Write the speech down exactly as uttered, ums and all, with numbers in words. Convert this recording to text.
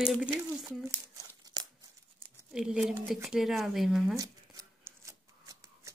Duyabiliyor musunuz? Ellerimdekileri alayım hemen.